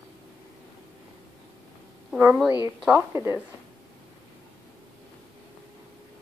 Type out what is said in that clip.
Normally you're talkative.